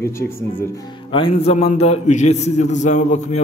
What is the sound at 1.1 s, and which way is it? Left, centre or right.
A man's voice, left.